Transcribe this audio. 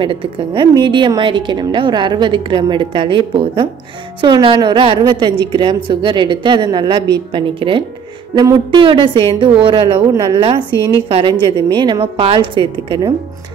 எடுத்துக்கோங்க. மீடியமாக இருக்கணும்னா ஒரு 60 கிராம் எடுத்தாலே போதும். ஸோ நான் ஒரு 65 கிராம் சுகர் எடுத்து அதை நல்லா பீட் பண்ணிக்கிறேன். இந்த முட்டையோடு சேர்ந்து ஓரளவு நல்லா சீனி கரைஞ்சதுமே நம்ம பால் சேர்த்துக்கணும்.